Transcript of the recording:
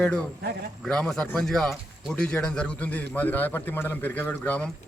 గ్రామ సర్పంచ్గా పోటీ చేయడం జరుగుతుంది. మాది రాయపర్తి మండలం పెరికవేడు గ్రామం.